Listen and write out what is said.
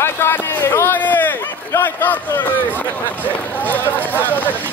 Hai, Dani! Dani! Ia-i, tată!